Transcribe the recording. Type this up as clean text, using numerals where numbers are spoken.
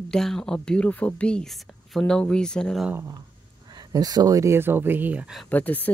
Down a beautiful beast for no reason at all. And so it is over here. But the